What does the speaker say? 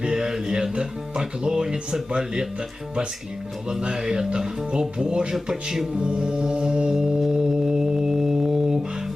Виолетта, поклонница балета, воскликнула на это: «О боже, почему?»